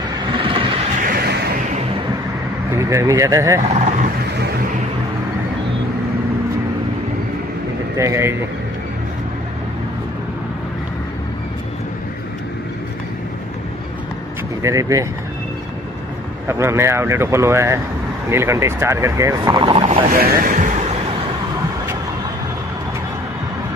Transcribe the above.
क्योंकि गर्मी ज़्यादा है। देखते हैं गाइस, इधर भी अपना नया आउटलेट ओपन हुआ है, नीलकंठ स्टार करके, उसमें डोसा प्लाजा है।